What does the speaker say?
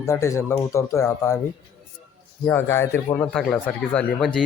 स्टेशनला उतरतोय आता आम्ही. या गायत्री पूर्ण थकल्यासारखी झाली म्हणजे.